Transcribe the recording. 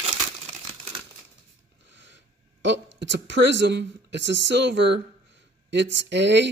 Oh, it's a prism. It's a silver. It's a